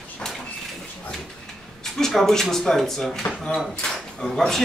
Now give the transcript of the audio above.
Вспышка обычно ставится вообще.